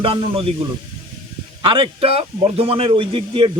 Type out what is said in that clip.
অন্যান্য নদীগুলো। আরেকটা বর্ধমানের ওই দিক দিয়ে।